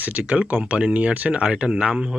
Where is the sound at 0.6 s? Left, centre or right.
Right.